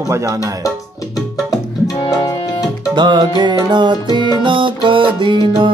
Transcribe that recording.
बजाना है। धागे ना तीना कदीना।